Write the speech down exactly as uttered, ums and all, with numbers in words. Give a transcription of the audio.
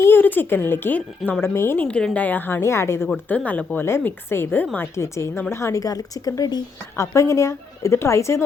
ഈ ഒരു ചിക്കനിലേക്ക് നമ്മുടെ മെയിൻ ഇൻഗ്രീഡിയൻ്റായ ഹണി ആഡ് ചെയ്ത് കൊടുത്ത് നല്ലപോലെ മിക്സ് ചെയ്ത് മാറ്റി വെച്ച് കഴിഞ്ഞാൽ നമ്മുടെ honey garlic chicken ready. അപ്പോൾ എങ്ങനെയാണ് ഇത് ട്രൈ ചെയ്ത്?